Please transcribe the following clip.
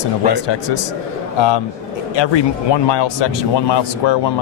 Of West Texas. Every 1 mile section, 1 mile square, 1 mile.